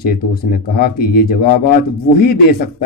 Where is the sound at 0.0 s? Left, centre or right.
Left.